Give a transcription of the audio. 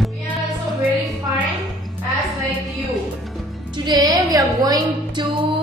We are also very fine as like you. Today we are going to